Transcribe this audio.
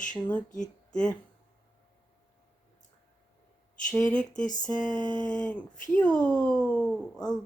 Başını gitti. Çeyrek desen fiyo.